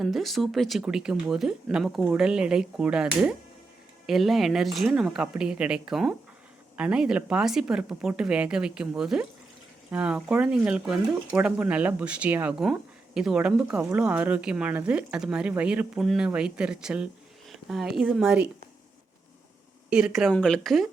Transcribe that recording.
வந்து சூப் வச்சு குடிக்கும்போது நமக்கு உடல் எடை கூடாது, எல்லா எனர்ஜியும் நமக்கு அப்படியே கிடைக்கும். ஆனால் இதில் பாசிப்பருப்பு போட்டு வேக வைக்கும்போது குழந்தைங்களுக்கு வந்து உடம்பு நல்லா புஷ்டியாகும். இது உடம்புக்கு அவ்வளோ ஆரோக்கியமானது. அது மாதிரி வயிறு புண்ணு, வயிற்றெரிச்சல் இது மாதிரி இருக்கிறவங்களுக்கு.